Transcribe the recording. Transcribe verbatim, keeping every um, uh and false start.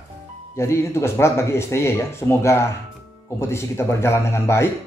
Jadi ini tugas berat bagi S T Y ya. Semoga kompetisi kita berjalan dengan baik.